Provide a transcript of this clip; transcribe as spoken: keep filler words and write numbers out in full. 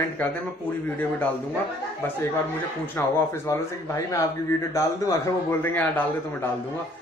कर दें, मैं पूरी वीडियो भी डाल दूंगा। बस एक बार मुझे पूछना होगा ऑफिस वालों से कि भाई मैं आपकी वीडियो डाल दूं, अगर वो बोल देंगे हाँ डाल दे तो मैं डाल दूंगा।